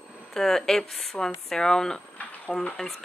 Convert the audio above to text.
The apes want their own home and space.